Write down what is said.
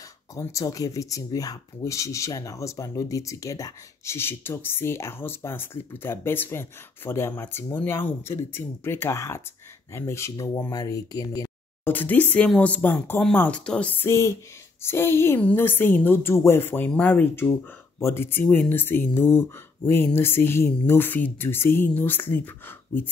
Come talk everything wey happen, wey she and her husband no dey together. She talk say her husband sleep with her best friend for their matrimonial home, say the thing break her heart. Na make she no wan marry again. But this same husband come out talk say him know say he no do well for him marriage o, but the thing wey he know say him no fit do, say he no sleep with.